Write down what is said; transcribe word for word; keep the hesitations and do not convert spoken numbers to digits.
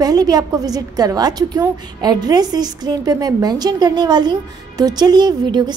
पहले भी आपको विजिट करवा चुकी हूँ। एड्रेस स्क्रीन पे मैं मेंशन करने वाली हूँ। तो चलिए वीडियो के।